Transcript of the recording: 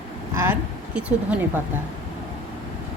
আর কিছু ধনে পাতা।